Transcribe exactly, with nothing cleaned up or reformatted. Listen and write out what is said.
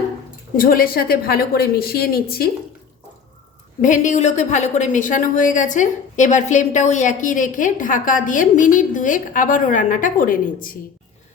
ঝোলের সাথে ভালো করে মিশিয়ে নিচ্ছি। ভেন্ডিগুলোকে ভালো করে মেশানো হয়ে গেছে। এবার ফ্লেমটা ওই একই রেখে ঢাকা দিয়ে মিনিট দুয়েক আবারও রান্নাটা করে নিচ্ছি।